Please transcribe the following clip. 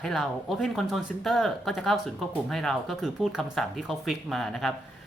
ให้เรา Open Control Center ก็จะเข้าศูนย์ควบคุมให้เราก็คือพูดคำสั่งที่เขา fix มานะครับ